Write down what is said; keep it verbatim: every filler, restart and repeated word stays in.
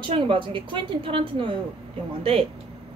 취향이 맞은 게 쿠엔틴 타란티노 영화인데.